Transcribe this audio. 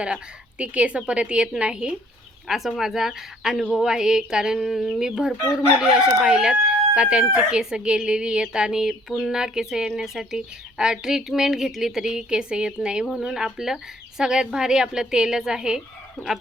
करा, ती केस परत येत नाही, असं माझा अनुभव आहे. कारण मी भरपूर मुली अशा पाहिल्यात का त्यांची केस गेलेली आहेत आणि पुन्हा केस येण्यासाठी ट्रीटमेंट घेतली तरी केस येत नाही. म्हणून आपलं सगळ्यात भारी आपलं तेलच आहे.